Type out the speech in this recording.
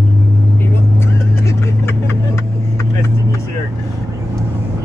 Отстегни, Серега.